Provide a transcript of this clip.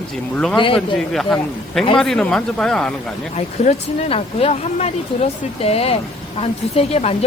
물렁한 건지 한 100마리는 만져봐야 아는 거 아니에요? 아니, 그렇지는 않고요. 한 마리 들었을 때 한 두세 개 만져.